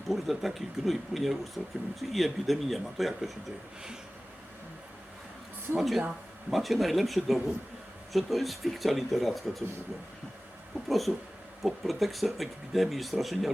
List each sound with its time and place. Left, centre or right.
0.1 s speech: centre
5.7 s speech: centre
10.8 s speech: centre